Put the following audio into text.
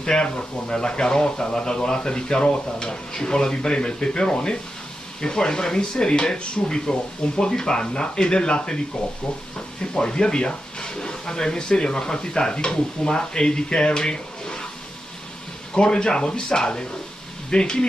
Interno con la carota, la dadolata di carota, la cipolla di Brema e il peperone, e poi andremo a inserire subito un po' di panna e del latte di cocco e poi via via andremo a inserire una quantità di curcuma e di curry. Correggiamo di sale, 20